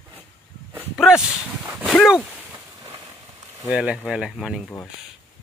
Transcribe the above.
Bres, bluk. Weleh weleh maning, bos.